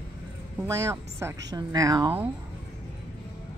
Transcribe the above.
Lamp section now.